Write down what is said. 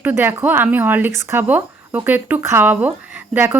একটু দেখো, আমি হরলিক্স খাবো, ওকে একটু খাওয়াবো। দেখো।